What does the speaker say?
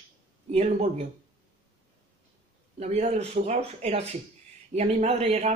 Y él nun volvió. La vida de los xugaos era así. Y a mi madre llegaba.